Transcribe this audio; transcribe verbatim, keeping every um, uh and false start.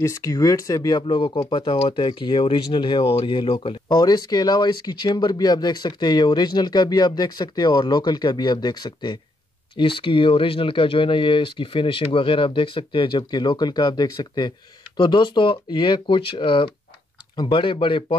इसकी वेट से भी आप लोगों को पता होता है कि ये ओरिजिनल है और ये लोकल है। और इसके अलावा इसकी चेम्बर भी आप देख सकते हैं, ये ओरिजिनल का भी आप देख सकते हैं और लोकल का भी आप देख सकते हैं। इसकी ओरिजिनल का जो है ना, ये इसकी फिनिशिंग वगैरह आप देख सकते हैं, जबकि लोकल का आप देख सकते हैं। तो दोस्तों ये कुछ बड़े बड़े।